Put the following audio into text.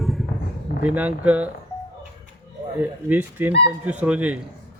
दिनांक 20/3/25 रोजी.